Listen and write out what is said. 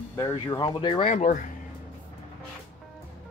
There's your Holiday Rambler.